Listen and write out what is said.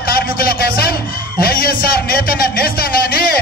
కార్మికుల కోసం వైఎస్ఆర్ నేతన్న నేస్తం గాని.